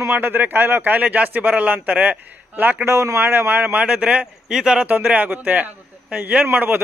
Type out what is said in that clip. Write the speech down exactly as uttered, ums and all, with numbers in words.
ಮಾಡಿದ್ರೆ ಕಾಯಿಲೆ ಕಾಯಿಲೆ ಜಾಸ್ತಿ ಬರಲ್ಲ ಅಂತಾರೆ. ಲಾಕ್ಡೌನ್ ಮಾಡಿದ್ರೆ ಈ ತರ ತೊಂದರೆ ಆಗುತ್ತೆ. ಏನ್ ಮಾಡ್ಬೋದು?